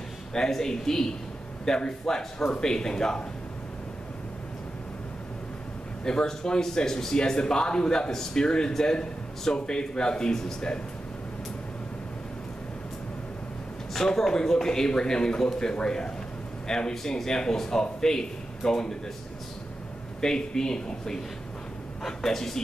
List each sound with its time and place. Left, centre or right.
0.3 s a man's voice: centre
6.0 s speech: centre
13.9 s a man's voice: centre
20.2 s a man's voice: centre